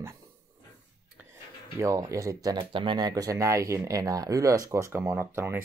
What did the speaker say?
Joo, ja sitten, että meneekö se näihin enää ylös, koska mä oon ottanut.